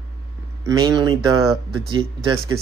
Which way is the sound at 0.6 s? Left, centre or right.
Centre.